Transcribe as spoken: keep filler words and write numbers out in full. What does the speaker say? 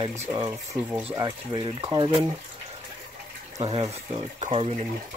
Bags of Fluval's activated carbon. I have the carbon in